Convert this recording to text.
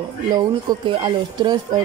Lo único que a los 3 o